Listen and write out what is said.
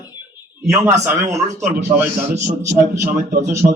Young আছে, আমি অনুরোধ করবো সবাই যাদের সামর্থ্য আছে।